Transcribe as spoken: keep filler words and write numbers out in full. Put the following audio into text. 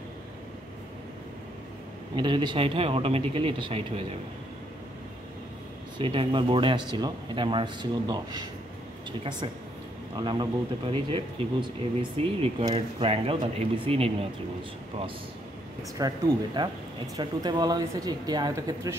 এটা যদি ষাট হয়, অটোমেটিক্যালি এটা ষাট হয়ে যাবে। সো এটা একবার বোর্ডে আসছিল, এটা মার্কস ছিল দশ, ঠিক আছে? তাহলে আমরা বলতে পারি যে ত্রিভুজ ABC required triangle, তাহলে এবিসি নির্ণয় ত্রিভুজ। Pause. Extra two, এটা এক্সট্রা টুতে বলা হয়েছে যে একটি আয়তক্ষেত্রের।